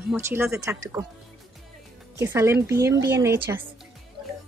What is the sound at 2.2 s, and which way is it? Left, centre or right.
A woman's voice, centre.